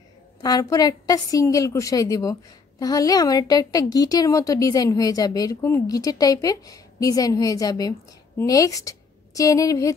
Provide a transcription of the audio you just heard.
তারপর একটা সিঙ্গেল ক্রোশাই দিব, তাহলে আমার এটা একটা গিটের মতো ডিজাইন হয়ে যাবে, এরকম গিটের টাইপের ডিজাইন হয়ে যাবে। নেক্সট চেনের ভেতর।